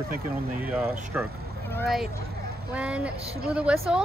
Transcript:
Thinking on the stroke. All right. When she blew the whistle,